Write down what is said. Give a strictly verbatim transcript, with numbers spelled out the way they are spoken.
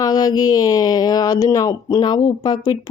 ಹಾಗಾಗಿ ಅದು ನಾವು ನಾವು ಉಪ್ಪು ಹಾಕ್ಬಿಟ್ಟು.